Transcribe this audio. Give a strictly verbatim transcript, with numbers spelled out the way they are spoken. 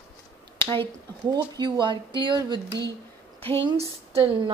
I hope you are clear with the things till now.